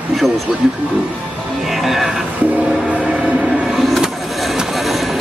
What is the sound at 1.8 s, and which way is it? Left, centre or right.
Speech, centre.